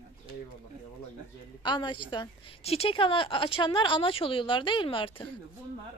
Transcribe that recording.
Eyvallah ya vallahi 150. Anaçtan. Çiçek açanlar anaç oluyorlar değil mi artık? Şimdi bunlar